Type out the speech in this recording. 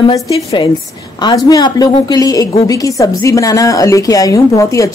नमस्ते फ्रेंड्स, आज मैं आप लोगों के लिए एक गोभी की सब्जी बनाना लेके आई हूँ। बहुत ही अच्छी।